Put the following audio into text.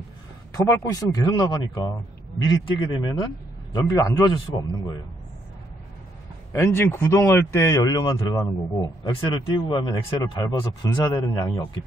더 밟고 있으면 계속 나가니까 미리 뛰게 되면은 연비가 안 좋아질 수가 없는 거예요. 엔진 구동할 때 연료만 들어가는 거고, 엑셀을 띄고 가면 엑셀을 밟아서 분사되는 양이 없기.